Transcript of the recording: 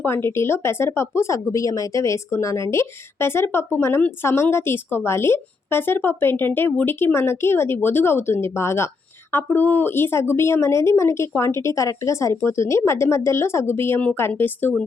క్వాంటిటీలో పెసరపప్పు, సగ్గుబియ్యం అయితే వేసుకున్నానండి. పెసరపప్పు మనం సమంగా తీసుకోవాలి. పెసరపప్పు ఏంటంటే ఉడికి మనకి అది ఒదుగవుతుంది బాగా. అప్పుడు ఈ సగ్గుబియ్యం అనేది మనకి క్వాంటిటీ కరెక్ట్గా సరిపోతుంది. మధ్య మధ్యలో సగ్గుబియ్యము కనిపిస్తూ.